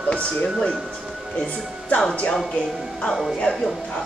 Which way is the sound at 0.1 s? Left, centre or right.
Left.